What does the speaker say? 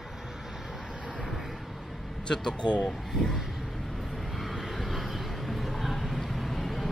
ちょっとこう。